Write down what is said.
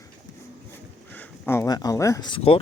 Але скоро.